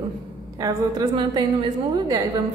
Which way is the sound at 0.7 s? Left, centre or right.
Centre.